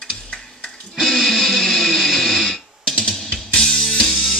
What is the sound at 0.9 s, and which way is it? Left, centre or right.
Music, centre.